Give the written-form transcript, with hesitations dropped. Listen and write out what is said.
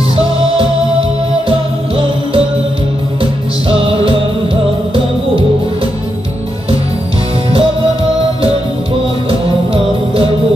사랑한다 사랑한다고 화가 나면 화가 난다고.